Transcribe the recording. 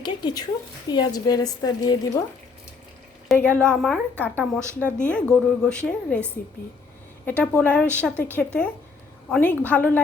কিছু পেঁয়াজ বেরেস্তা দিয়ে দিব। হয়ে গেল আমার কাটা মশলা দিয়ে গরুর গোশের রেসিপি। এটা পোলাওয়ের সাথে খেতে অনেক ভালো লাগে।